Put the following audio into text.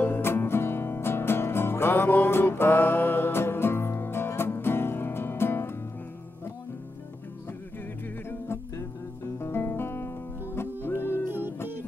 Comme on nous parle.